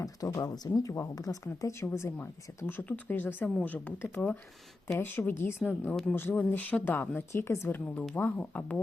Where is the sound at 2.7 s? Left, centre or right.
Left.